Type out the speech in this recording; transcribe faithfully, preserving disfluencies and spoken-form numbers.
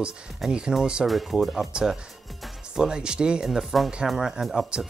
And you can also record up to full H D in the front camera and up to